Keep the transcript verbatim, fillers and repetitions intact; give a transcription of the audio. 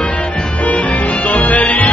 Un mundo feliz.